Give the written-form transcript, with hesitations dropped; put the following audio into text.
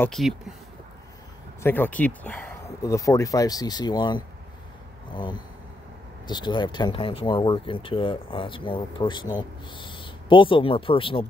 I think I'll keep the 45cc one, just because I have 10 times more work into it. It's more personal. Both of them are personal.